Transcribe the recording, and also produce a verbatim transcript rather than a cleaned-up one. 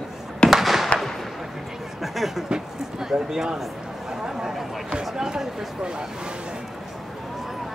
You better be on it. I'll be on the first four laps.